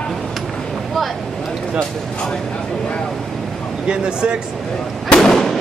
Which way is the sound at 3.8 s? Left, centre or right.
Right.